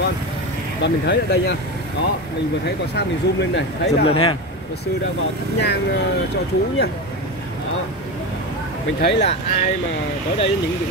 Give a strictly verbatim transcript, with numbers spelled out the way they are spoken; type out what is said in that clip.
Và mình thấy ở đây nha. Đó, mình vừa thấy quan sát, mình zoom lên này, thấy là zoom lên ha. Phật sư đang vào thắp nhang cho chú nha. Đó. Mình thấy là ai mà tới đây những